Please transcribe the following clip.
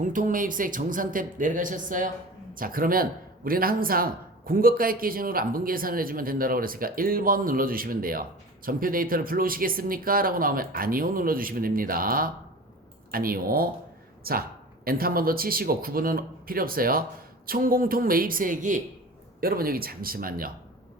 공통매입세액 정산 탭 내려가셨어요? 자, 그러면 우리는 항상 공급가액 기준으로 안분 계산을 해주면 된다고 그랬으니까 1번 눌러주시면 돼요. 전표 데이터를 불러오시겠습니까? 라고 나오면 아니요 눌러주시면 됩니다. 아니요. 자, 엔터 한 번 더 치시고 구분은 필요 없어요. 총공통 매입세액이 여러분 여기 잠시만요.